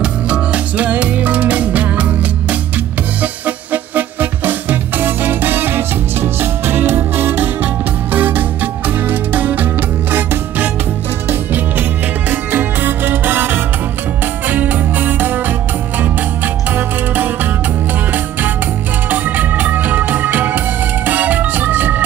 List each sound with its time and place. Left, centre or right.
0.0 s music: right
3.2 s music: right
12.3 s music: right
16.7 s music: right
19.0 s music: right